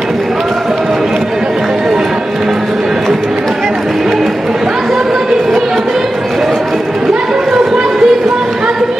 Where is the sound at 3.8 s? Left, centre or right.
Centre.